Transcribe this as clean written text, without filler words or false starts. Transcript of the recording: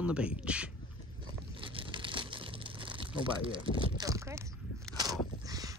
On the beach. What about you? Got Chris. Oh.